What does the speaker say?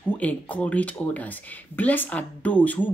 who encourage others. Blessed are those who